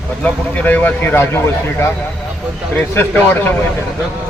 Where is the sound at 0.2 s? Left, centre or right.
Left.